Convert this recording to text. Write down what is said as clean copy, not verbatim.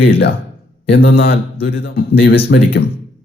എന്തെന്നാൽ ദുരിതം നീ വിസ്മരിക്കും.